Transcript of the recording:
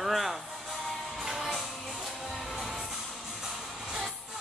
Around.